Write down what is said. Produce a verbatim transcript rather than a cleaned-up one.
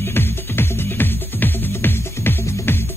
(no speech)